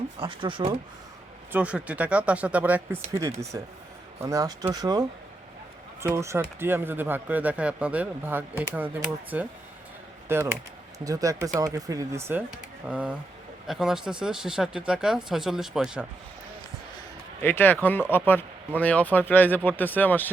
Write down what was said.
864 টাকা, তার সাথে আবার এক পিস ফ্রি দিছে, মানে 864। আমি যদি ভাগ করে দেখাই আপনাদের, ভাগ এখানে দেবো হচ্ছে 13, যেহেতু এক পিস আমাকে ফ্রি দিছে। এখন আসতেছে 66 টাকা 46 পয়সা। এটা এখন অফার, মানে অফার প্রাইজে পড়তেছে আমার।